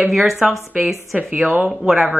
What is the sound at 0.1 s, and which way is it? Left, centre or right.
Speech, centre.